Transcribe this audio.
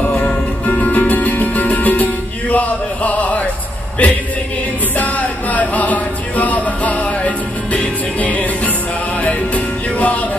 You are the heart beating inside my heart. You are the heart beating inside. You are the